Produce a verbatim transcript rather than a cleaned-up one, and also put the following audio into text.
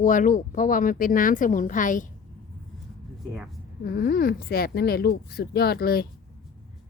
ลัวลูก เพราะว่ามันเป็นน้ำสมุนไพร แสบ อืมแสบนั่นแหละลูกสุดยอดเลย